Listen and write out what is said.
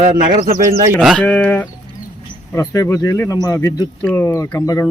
ನಗರಸಭೆಯಿಂದ ರಸ್ತೆ ಬದಿಯಲ್ಲಿ ನಮ್ಮ ವಿದ್ಯುತ್ ಕಂಬಗಳನ್ನ.